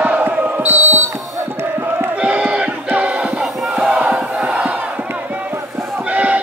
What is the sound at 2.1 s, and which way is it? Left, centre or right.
Battle cry, right.